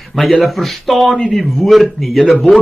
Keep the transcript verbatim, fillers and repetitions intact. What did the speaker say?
Maar julle verstaan nie die woord nie. Julle word